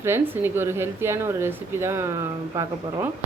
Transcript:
Friends, இன்றைக்கி ஒரு ஹெல்த்தியான ஒரு ரெசிபி தான் பார்க்க போகிறோம்.